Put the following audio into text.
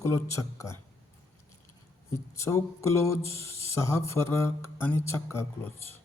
Close छक्का. ही चौक close, सहा फरक आणि छक्का क्लोज.